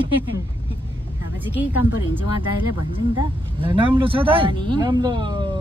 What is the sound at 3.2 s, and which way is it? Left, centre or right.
Speech, centre.